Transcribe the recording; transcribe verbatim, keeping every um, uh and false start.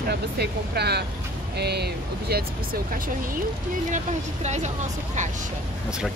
Pra você comprar é, objetos pro seu cachorrinho. E ali na parte de trás é o nosso caixa. Mostrar.